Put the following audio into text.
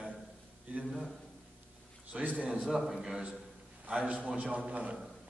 Okay? He didn't know. So he stands up and goes, I just want y'all to know,